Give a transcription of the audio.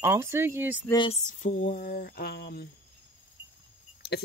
Also use this for, it's